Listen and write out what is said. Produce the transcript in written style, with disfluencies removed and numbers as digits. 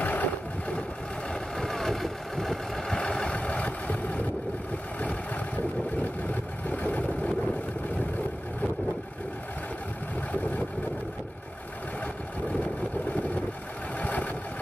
(no speech)